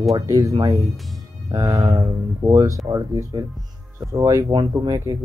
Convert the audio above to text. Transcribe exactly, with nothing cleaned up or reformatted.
What is my uh, goals or this film? So, so I want to make a